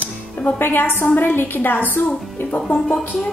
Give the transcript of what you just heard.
Eu vou pegar a sombra líquida azul e vou pôr um pouquinho.